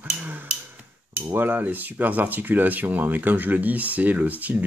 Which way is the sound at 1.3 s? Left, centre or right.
Right.